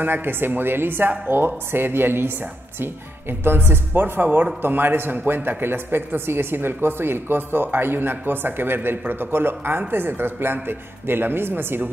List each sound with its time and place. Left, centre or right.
0.0 s a man's voice: right